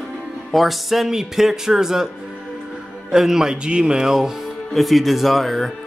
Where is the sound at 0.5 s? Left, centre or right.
Centre.